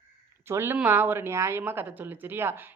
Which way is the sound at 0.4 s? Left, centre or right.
Right.